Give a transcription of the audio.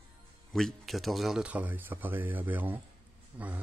Oui, 14 heures de travail, ça paraît aberrant.